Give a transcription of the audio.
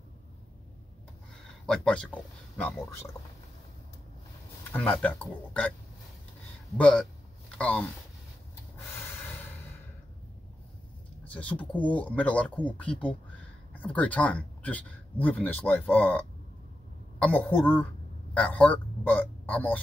Like bicycle, not motorcycle. I'm not that cool, okay? But, it's super cool. I met a lot of cool people. Have a great time just living this life. I'm a hoarder at heart, but I'm also